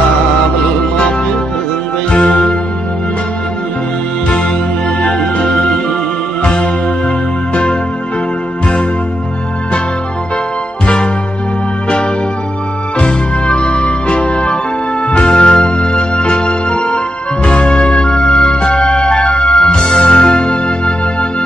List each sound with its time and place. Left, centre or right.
2.0 s music: centre
5.5 s music: centre
6.4 s music: left
13.5 s music: left
19.8 s music: centre
20.1 s music: left